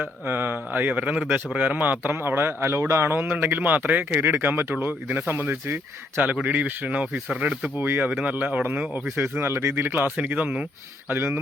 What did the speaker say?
അവരുടെ നിർദ്ദേശപ്രകാരം മാത്രം അവിടെ അലൗഡ് ആണോ എന്നുണ്ടെങ്കിൽ മാത്രമേ കയറി എടുക്കാൻ പറ്റുള്ളൂ. ഇതിനെ സംബന്ധിച്ച് ചാലക്കുടി ഡിവിഷൻ ഓഫീസറുടെ അടുത്ത് പോയി അവർ അവിടെ നിന്ന് ഓഫീസേഴ്സ് നല്ല രീതിയിൽ ക്ലാസ് എനിക്ക് തന്നു. അതിൽ നിന്ന്.